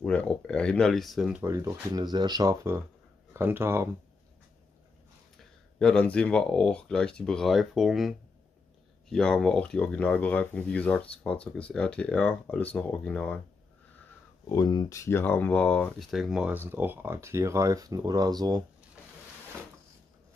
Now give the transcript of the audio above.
Oder ob eher hinderlich sind, weil die doch hier eine sehr scharfe Kante haben. Ja, dann sehen wir auch gleich die Bereifung. Hier haben wir auch die Originalbereifung. Wie gesagt, das Fahrzeug ist RTR, alles noch original. Und hier haben wir, ich denke mal, es sind auch AT-Reifen oder so.